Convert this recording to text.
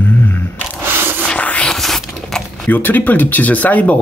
요 트리플 딥치즈 싸이버거.